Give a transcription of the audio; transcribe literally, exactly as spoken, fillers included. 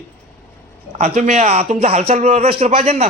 आणि तुम्ही अं, तुमचं हालचाल रजिस्टर पाहिजे ना.